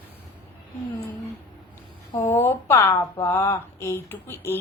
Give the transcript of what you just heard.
ও বাবা, এইটুকু।